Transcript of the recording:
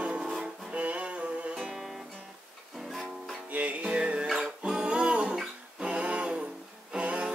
Yeah, yeah. Ooh, ooh, ooh.